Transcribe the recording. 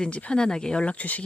편안하게 연락 주시기.